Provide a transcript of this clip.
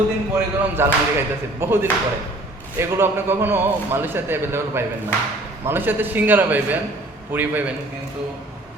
বহুদিন পরে গেলাম ঝালমুড়ি খাইতেছি, বহুদিন পরে। এগুলো আপনি কখনো মালয়েশিয়াতে অ্যাভেলেবল পাইবেন না। মালয়েশিয়াতে সিঙ্গারা পাইবেন, পুরি পাইবেন, কিন্তু।